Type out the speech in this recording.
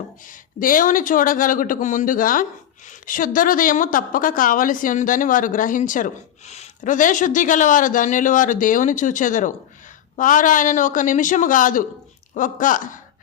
దేవుని చూడగలుగుటకు ముందుగా శుద్ధ హృదయము తప్పక కావలసి ఉన్నదని వారు గ్రహించరు. హృదయశుద్ధి గల వారు ధన్యులు, వారు దేవుని చూచెదరు. వారు ఆయనను ఒక నిమిషము కాదు, ఒక్క